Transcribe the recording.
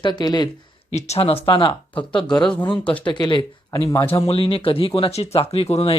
केलेत, इच्छा नसताना फक्त गरज म्हणून कष्ट केलेत आणि माझ्या मुलीने कधीही कोणाची चाकरी करू नये.